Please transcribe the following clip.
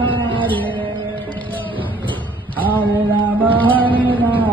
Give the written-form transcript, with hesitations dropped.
Hare, Hare Rama, Hare Rama.